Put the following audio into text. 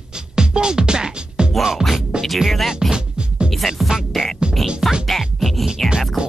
Funk that! Whoa, did you hear that? He said funk that. Funk that. Yeah, that's cool.